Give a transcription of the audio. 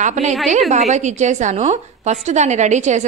పాపనైతే బాబాయ్కి ఇచ్చేసాను. ఫస్ట్ దాన్ని రెడీ చేసే.